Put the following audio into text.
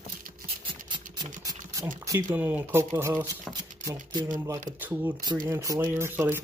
I'm keeping them on cocoa husk. I'm giving them like a 2 or 3 inch layer so they